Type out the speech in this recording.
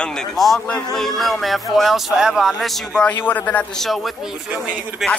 Long live Lee Lil, man. 4L's forever. I miss you, bro. He would have been at the show with me, you feel me? I